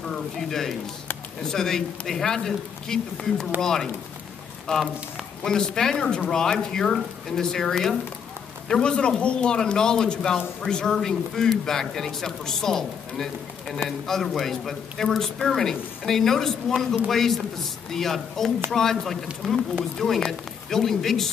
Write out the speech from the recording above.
For a few days. And so they had to keep the food from rotting. When the Spaniards arrived here in this area, there wasn't a whole lot of knowledge about preserving food back then except for salt and then other ways. But they were experimenting. And they noticed one of the ways that the old tribes like the Timucua was doing it, building big